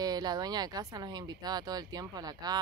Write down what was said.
La dueña de casa nos invitaba todo el tiempo a la casa.